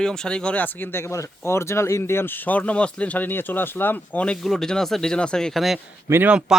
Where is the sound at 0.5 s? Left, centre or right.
Left.